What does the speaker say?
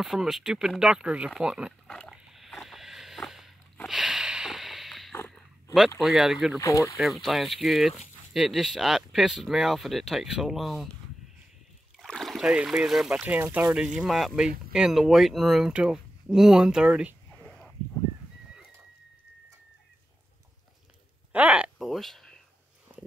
From a stupid doctor's appointment. But we got a good report. Everything's good. It just pisses me off that it takes so long. Tell you to be there by 10:30, you might be in the waiting room till 1:30. All right, boys.